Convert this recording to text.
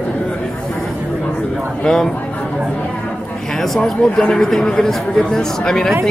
Has Oswald done everything to get his forgiveness? I mean, I